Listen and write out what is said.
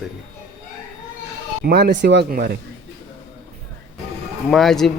Mansi Waghmare. माझी.